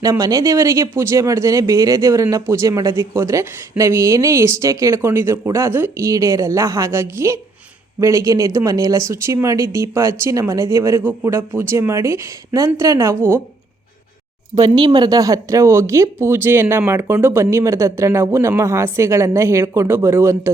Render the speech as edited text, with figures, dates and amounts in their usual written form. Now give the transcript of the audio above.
ನಮ್ಮ ಮನೆ ದೇವರಿಗೆ ಪೂಜೆ ಮಾಡ್ದೇ ಬೇರೆ ದೇವರನ್ನು ಪೂಜೆ ಮಾಡೋದಕ್ಕೆ ಹೋದರೆ ನಾವು ಏನೇ ಎಷ್ಟೇ ಕೇಳ್ಕೊಂಡಿದ್ರು ಕೂಡ ಅದು ಈಡೇರಲ್ಲ. ಹಾಗಾಗಿ ಬೆಳಿಗ್ಗೆ ಎದ್ದು ಮನೆಯೆಲ್ಲ ಶುಚಿ ಮಾಡಿ, ದೀಪ ಹಚ್ಚಿ, ನಮ್ಮ ಮನೆ ದೇವರಿಗೂ ಕೂಡ ಪೂಜೆ ಮಾಡಿ, ನಂತರ ನಾವು ಬನ್ನಿ ಮರದ ಹತ್ತಿರ ಹೋಗಿ ಪೂಜೆಯನ್ನು ಮಾಡಿಕೊಂಡು ಬನ್ನಿ ಮರದ ಹತ್ರ ನಾವು ನಮ್ಮ ಆಸೆಗಳನ್ನು ಹೇಳ್ಕೊಂಡು ಬರುವಂಥದ್ದು.